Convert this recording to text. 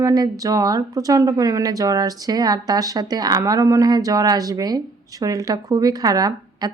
জ্বর, প্রচণ্ড পরিমাণে জ্বর আসছে, আর তার সাথে আমারও মনে হয় জ্বর আসবে, শরীরটা খুবই খারাপ।